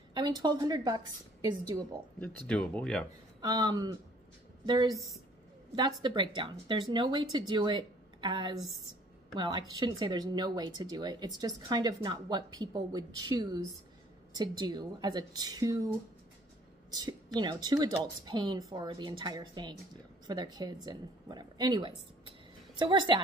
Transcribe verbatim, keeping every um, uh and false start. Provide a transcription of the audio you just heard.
I mean, twelve hundred bucks is doable. It's doable, yeah. Um, there's, that's the breakdown. There's no way to do it as, well, I shouldn't say there's no way to do it. It's just kind of not what people would choose to do as a two, two, you know, two adults paying for the entire thing for their kids and whatever. Anyways, so we're sad.